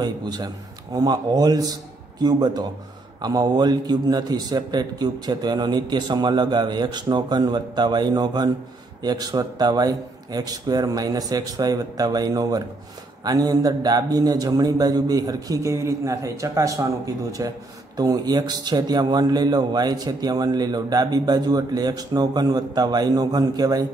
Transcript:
આપ્યું છે. ઓમાં હોલ્સ ક્યુબ હતો, આમાં હોલ ક્યુબ નથી, સેપરેટ ક્યુબ છે, તો એનો નિત્યસમ અલગ આવે. એક્સનો ઘન વત્તા વાયનો ઘન, એક્સ વત્તા Y, x square minus x y વત્તા વાયનો વર્ગ. આની અંદર ડાબી ને જમણી બાજુ બે હરખી કેવી રીતના થાય ચકાસવાનું કીધું છે. તો હું એક્સ છે ત્યાં 1 લઈ લઉં, વાય છે ત્યાં 1 લઈ લઉં. ડાબી બાજુ એટલે એક્સનો ઘન વત્તા વાયનો ઘન કહેવાય.